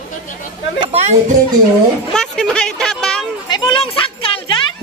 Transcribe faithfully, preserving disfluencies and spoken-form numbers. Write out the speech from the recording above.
May premyo. Mas may tabang. May bulong sakal dyan.